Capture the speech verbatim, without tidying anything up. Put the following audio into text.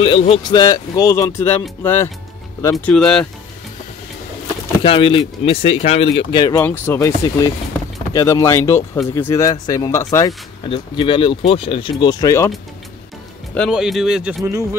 Little hooks there, goes onto them there, them two there. You can't really miss it, you can't really get, get it wrong. So basically get them lined up, as you can see there, same on that side, and just give it a little push and it should go straight on. Then what you do is just maneuver.